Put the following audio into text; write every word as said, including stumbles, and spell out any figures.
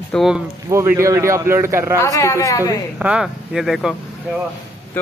तो वो, वो video video upload कर रहा है उसकी कुछ तो भी। हाँ ये देखो।